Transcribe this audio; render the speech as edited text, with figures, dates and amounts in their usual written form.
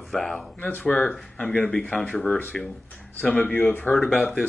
Vow. That's where I'm going to be controversial. Some of you have heard about this.